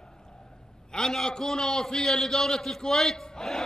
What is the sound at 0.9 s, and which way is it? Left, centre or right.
A man's voice, centre.